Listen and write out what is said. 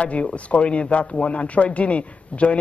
Scoring in that one, and Troy Deeney joining.